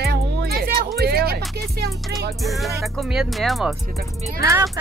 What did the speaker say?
É ruim, Mas é ruim, é pra aquecer, é um treino. Tá com medo mesmo, ó. Você tá com medo. Não,